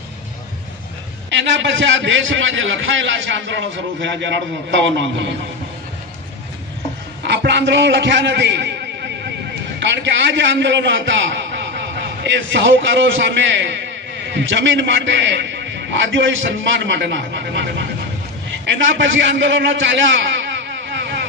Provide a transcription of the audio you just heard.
એના પછી આ દેશમાં જે લખાયેલા છે આંદોલનો શરૂ થયા, જે 1857નું આંદોલન. આપણા આંદોલનો લખ્યા નથી, કારણ કે આ જે આંદોલનો હતા એ સાહુકારો સામે જમીન માટે, આદિવાસી સન્માન માટેના હતા. એના પછી આંદોલનો ચાલ્યા.